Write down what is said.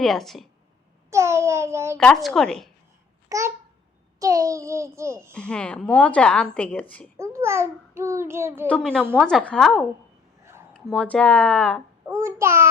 আছে, কাজ করে। হ্যাঁ, মজা আনতে গেছে। তুমি না মজা খাও? মজা।